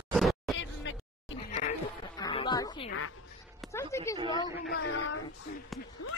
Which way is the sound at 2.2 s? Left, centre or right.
Centre.